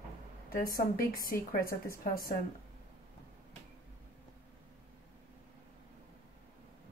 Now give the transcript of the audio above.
There's some big secrets that this person